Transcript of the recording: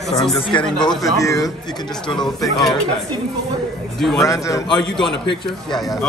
So I'm just getting both of you. You can just do a little thing here. Okay. Do you want Brandon. Are you doing a picture? Yeah.